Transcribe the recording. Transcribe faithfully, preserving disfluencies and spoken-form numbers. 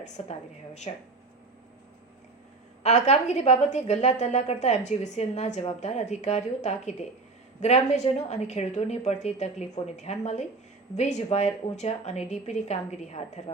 સતાવી રહ્યો છે. આ કામગીરી બાબતે ગલ્લા તલ્લા કરતા એમજીવીસીએલના જવાબદાર અધિકારીઓ તાકીદે ગ્રામ્યજનો અને ખેડૂતોને પડતી તકલીફોને ધ્યાનમાં લઈ વીજ વાયર ઊંચા અને ડીપીની કામગીરી હાથ ધરવા.